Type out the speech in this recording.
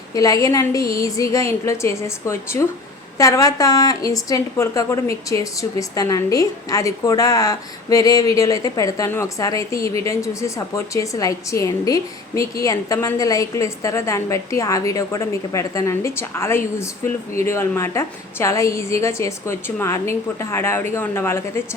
ఇలాగేనండి ఈజీగా ఇంట్లో చేసేసుకోవచ్చు. తర్వాత ఇన్స్టెంట్ పుల్కా కూడా మీకు చేసి చూపిస్తానండి. అది కూడా వేరే వీడియోలో అయితే పెడతాను. ఒకసారి అయితే ఈ వీడియోని చూసి సపోర్ట్ చేసి లైక్ చేయండి. మీకు ఎంతమంది లైక్లు ఇస్తారో దాన్ని బట్టి ఆ వీడియో కూడా మీకు పెడతానండి. చాలా యూజ్ఫుల్ వీడియో అనమాట. చాలా ఈజీగా చేసుకోవచ్చు. మార్నింగ్ పూట హడావిడిగా ఉన్న వాళ్ళకైతే.